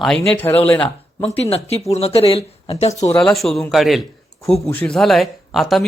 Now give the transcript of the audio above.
आईने ठरवलंय ना, मग ती नक्की पूर्ण करेल आणि त्या चोराला शोधून काढेल. खूप उशीर झालाय, आता मी.